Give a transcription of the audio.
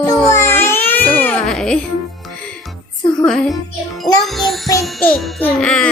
สวย สวย สวย น้องกินเป็นเด็กหญิง